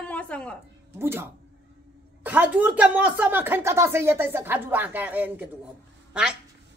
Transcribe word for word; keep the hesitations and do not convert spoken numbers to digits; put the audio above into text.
मौसम। बुझ खजूर के मौसम अखन कतऽ से एतै से खजूर अहाँके आनि के दू हम? आँय।